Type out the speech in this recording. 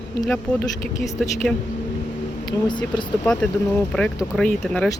для подушки кісточки. Ось і приступати до нового проєкту, кроїти нарешті.